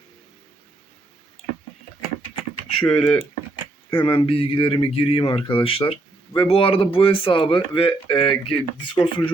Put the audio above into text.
Şöyle hemen bilgilerimi gireyim arkadaşlar. Ve bu arada bu hesabı ve Discord sunucu